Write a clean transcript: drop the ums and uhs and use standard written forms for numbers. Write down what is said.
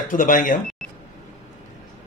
To the buying.